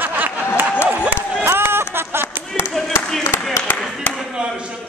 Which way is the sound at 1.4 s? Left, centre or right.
Right.